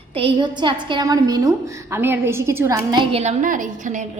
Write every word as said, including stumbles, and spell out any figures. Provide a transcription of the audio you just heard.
তো এই হচ্ছে আজকের আমার মেনু। আমি আর বেশি কিছু রান্নায় গেলাম না। আর এইখানে।